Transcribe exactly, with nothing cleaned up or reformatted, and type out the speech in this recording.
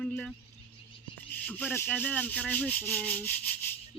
म्हणलं परत काय दळण करायला व्हायचं नाही.